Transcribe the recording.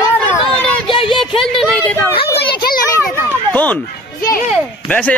ये खेलने नहीं देता हमको, ये खेलने नहीं देता। कौन? ये। वैसे।